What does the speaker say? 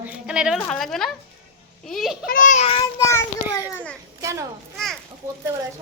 কেন এটা বলে ভালো লাগবে না? কেন? পড়তে বলে।